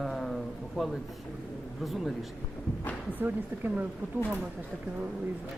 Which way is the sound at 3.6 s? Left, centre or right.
Right.